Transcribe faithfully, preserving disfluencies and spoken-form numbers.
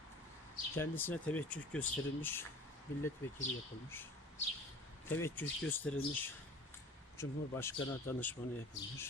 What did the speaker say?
Kendisine teveccüh gösterilmiş, milletvekili yapılmış. Teveccüh gösterilmiş, Cumhurbaşkanı danışmanı yapılmış.